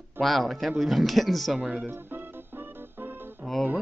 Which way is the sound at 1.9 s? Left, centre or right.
Right.